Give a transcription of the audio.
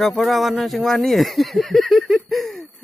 Apa ora ana sing wani?